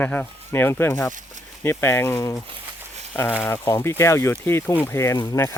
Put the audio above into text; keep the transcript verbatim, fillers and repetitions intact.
นะครับเนี่ยเพื่อนๆครับ นี่แปลง อาของพี่แก้วอยู่ที่ทุ่งเพนนะครับ